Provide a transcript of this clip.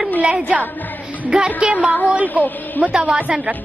लहजा घर के माहौल को मुतवाज़न रखता।